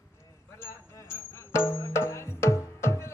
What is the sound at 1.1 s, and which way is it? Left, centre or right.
Music, left.